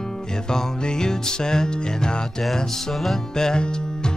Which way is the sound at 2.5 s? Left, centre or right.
Centre.